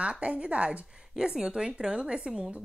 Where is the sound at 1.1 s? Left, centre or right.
Centre.